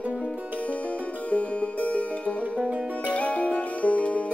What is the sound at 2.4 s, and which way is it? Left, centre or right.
Music, right.